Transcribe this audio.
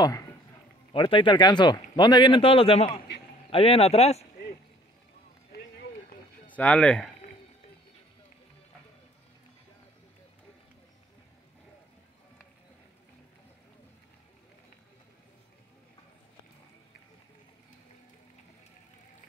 Ahorita ahí te alcanzo. ¿Dónde vienen todos los demás? ¿Ahí vienen atrás? Sale.